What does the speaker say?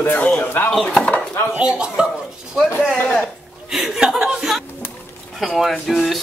There we go. That was a good one. What the heck? I don't want to do this.